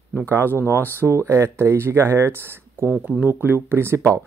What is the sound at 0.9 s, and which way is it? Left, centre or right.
Speech, right.